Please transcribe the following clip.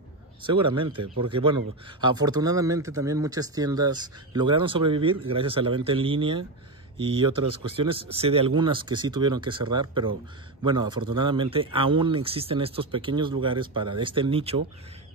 Seguramente, porque bueno, afortunadamente también muchas tiendas lograron sobrevivir gracias a la venta en línea y otras cuestiones. Sé de algunas que sí tuvieron que cerrar, pero bueno, afortunadamente aún existen estos pequeños lugares para este nicho.